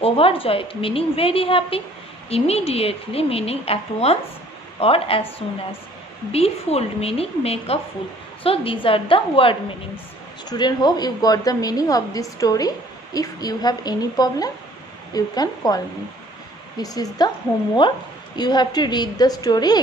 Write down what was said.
Overjoyed meaning very happy. Immediately meaning at once or as soon as. Befooled meaning make a fool. So these are the word meanings. Student, hope you got the meaning of this story. If you have any problem, you can call me. This is the homework. You have to read the story.